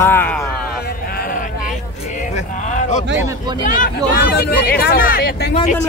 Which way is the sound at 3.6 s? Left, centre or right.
Left.